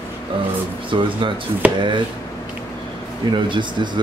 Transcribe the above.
So it's not too bad. You know, just this.